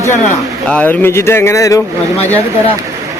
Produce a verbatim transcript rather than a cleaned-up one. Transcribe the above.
ആ, ഒരുമിച്ചിട്ട് എങ്ങനെ തരും? മര്യാദ തരാം.